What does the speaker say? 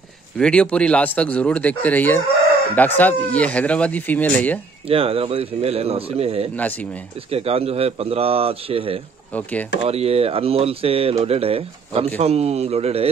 Video पूरी last तक जरूर देखते रहिए। डॉक्टर साहब, ये हैदराबादी फीमेल है ये? ये हैदराबादी फीमेल है, नासी में है। नासी में। इसके कान जो है 15-6 है। ओके। और ये अनमोल से लोडेड है, कंफर्म लोडेड है।